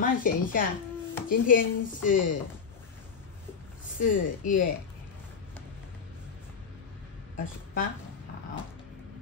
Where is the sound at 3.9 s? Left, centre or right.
Left.